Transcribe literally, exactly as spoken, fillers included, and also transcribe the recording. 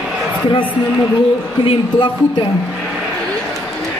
В красном углу Клим Плахута.